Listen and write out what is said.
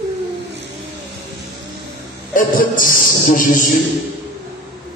Être disciple de Jésus.